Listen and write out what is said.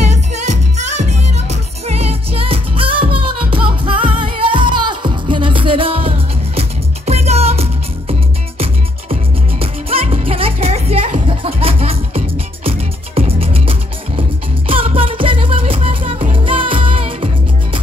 I need a prescription. I wanna go higher. Can I sit up? We go. Like, can I curse here? All upon the journey when we spend time tonight.